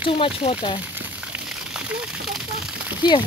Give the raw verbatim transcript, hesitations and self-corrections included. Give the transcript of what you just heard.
Too much water. Here.